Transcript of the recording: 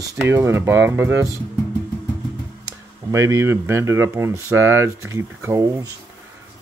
Steel in the bottom of this. Or maybe even bend it up on the sides to keep the coals.